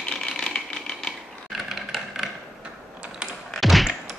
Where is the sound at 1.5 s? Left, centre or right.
Centre.